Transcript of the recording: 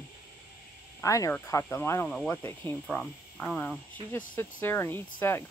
I never cut them. I don't know what they came from. I don't know. She just sits there and eats that.